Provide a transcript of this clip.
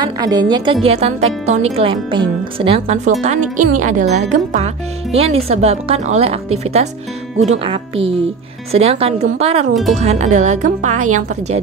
Adanya kegiatan tektonik lempeng. Sedangkan vulkanik ini adalah gempa yang disebabkan oleh aktivitas gunung api. Sedangkan gempa reruntuhan adalah gempa yang terjadi.